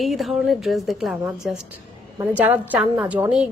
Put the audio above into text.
এই ধরনের ড্রেস দেখলে আমার জাস্ট মানে যারা চান না যে অনেক।